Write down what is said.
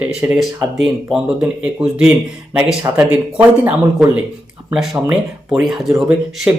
সেটাকে 7 দিন, 15 দিন, 21 দিন নাকি 27 দিন, কয়দিন আমল করলে আপনার সামনে পরি হাজির হবে সে।